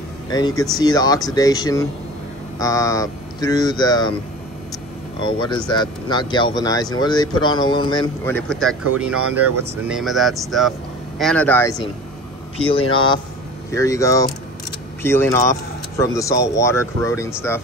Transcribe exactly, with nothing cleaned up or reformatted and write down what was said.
And you could see the oxidation uh, through the, um, oh, what is that? Not galvanizing. What do they put on aluminum when they put that coating on there? What's the name of that stuff? Anodizing. Peeling off. Here you go. Peeling off from the salt water, corroding stuff.